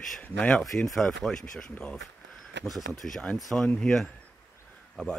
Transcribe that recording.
Naja, auf jeden Fall freue ich mich ja schon drauf. Ich muss das natürlich einzäunen hier, aber